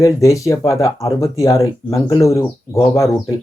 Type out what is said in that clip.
ദേശീയപാത 66-ൽ മംഗളൂരു ഗോവ റൂട്ടിൽ.